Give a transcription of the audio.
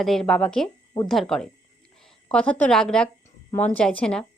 তাদের বাবাকে উদ্ধার করে। কথা তো রাগ রাগ, মন চাইছে না।